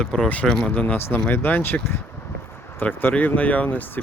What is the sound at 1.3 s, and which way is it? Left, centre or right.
Speech, left.